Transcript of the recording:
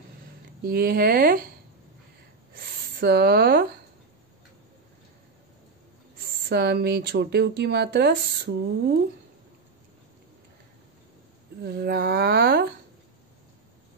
ये है स, स में छोटे उ की मात्रा, सु, रा।